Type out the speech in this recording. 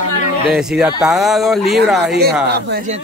Deshidratada 2 libras, hija.